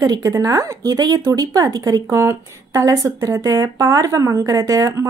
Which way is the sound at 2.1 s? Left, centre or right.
Right.